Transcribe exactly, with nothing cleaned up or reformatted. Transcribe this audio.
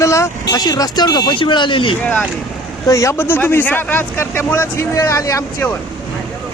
अशी रस्त्यावर झोपायची वेळ आलेली. वेळ आली. तर याबद्दल तुम्ही ह्या राजकर्त्यामुळेच ही वेळ आली आमच्यावर.